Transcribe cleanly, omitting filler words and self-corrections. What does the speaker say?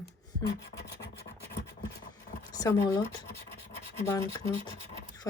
Samolot, banknot.